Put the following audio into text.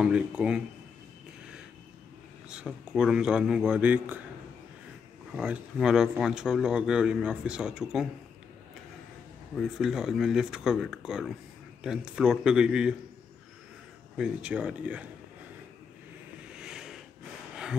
अस्सलामुअलैकुम, सबको रमज़ान मुबारक। आज हमारा पांचवा व्लॉग है और ये मैं ऑफिस आ चुका हूँ और ये फ़िलहाल मैं लिफ्ट का वेट कर रहा हूँ। 10th floor पे गई हुई है और नीचे आ रही है।